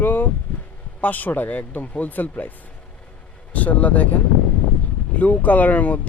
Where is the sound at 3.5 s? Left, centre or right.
Left.